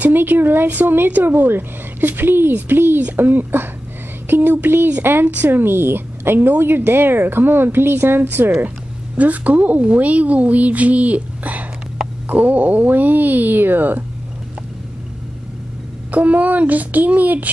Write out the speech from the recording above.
To make your life so miserable. Just please, please, can you please answer me? I know you're there. Come on, please answer. Just go away, Luigi. Go away. Come on, just give me a